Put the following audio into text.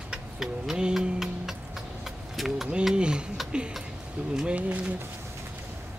Cumi. Cumi. Cumi.